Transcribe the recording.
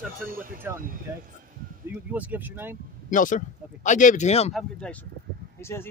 I'm telling you what they're telling you, okay? You want to give us your name? No, sir. Okay. I gave it to him. Have a good day, sir. He says.